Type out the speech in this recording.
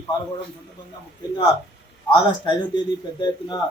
పాల్గొనడం సందర్భంగా ముఖ్యంగా ఆగస్టు 5వ తేదీ పెద్ద ఎత్తున.